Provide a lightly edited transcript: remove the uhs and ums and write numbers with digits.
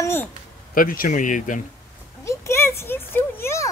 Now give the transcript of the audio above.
Dar de ce nu e Aiden? Because he's too young.